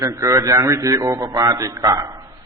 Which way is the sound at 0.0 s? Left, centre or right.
Right.